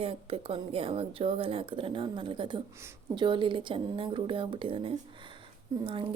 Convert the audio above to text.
ಹಾಕಬೇಕು ಅವನಿಗೆ. ಅವಾಗ ಜೋಗಲ್ಲಿ ಹಾಕಿದ್ರೇ ಅವ್ನು ಮಲಗೋದು. ಜೋಲಿಲಿ ಚೆನ್ನಾಗಿ ರೂಢಿ ಆಗ್ಬಿಟ್ಟಿದ್ದಾನೆ. ಹಂಗೆ.